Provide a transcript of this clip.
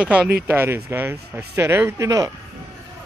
Look how neat that is, guys. I set everything up.